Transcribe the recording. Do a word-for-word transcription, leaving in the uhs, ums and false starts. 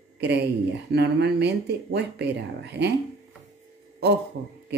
Creías normalmente o esperabas, ¿eh? Ojo, que